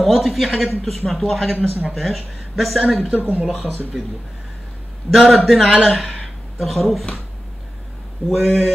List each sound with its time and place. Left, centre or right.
0.0 s speech: centre
3.1 s speech: right
3.9 s speech: centre
5.1 s speech: centre
8.3 s speech: centre